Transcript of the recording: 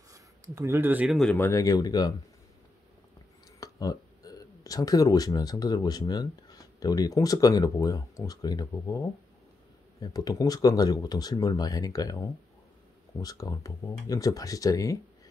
그럼 예를 들어서 이런 거죠. 만약에 우리가 상태도로 보시면 우리 공습강의로 보고요. 공습강의로 보고, 예, 보통 공습강 가지고 보통 설명을 많이 하니까요. 공습강을 보고 0.8C짜리.